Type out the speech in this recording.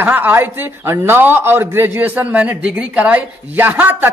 आई थी, 9 और ग्रेजुएशन मैंने डिग्री कराई। यहाँ तक।